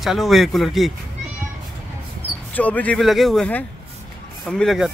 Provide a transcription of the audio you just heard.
चालू हो गई है कूलर की। 24 GB लगे हुए हैं, हम भी लग जाते।